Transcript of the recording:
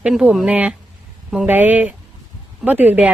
เป็นผุ่มแน่ หมองใด บ่ถืกแดด